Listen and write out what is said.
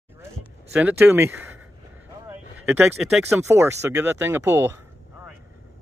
Send it to me. All right. It takes some force, so give that thing a pull. All right.